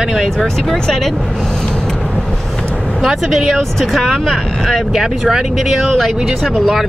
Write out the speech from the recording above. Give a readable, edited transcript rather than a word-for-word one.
Anyways, we're super excited. Lots of videos to come. I have Gabby's riding video. Like, we just have a lot of